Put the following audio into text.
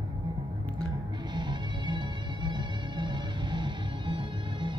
(no speech)